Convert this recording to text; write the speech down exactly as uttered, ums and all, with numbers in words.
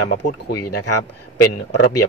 มาพูดคุยนะครับเป็นระเบียบ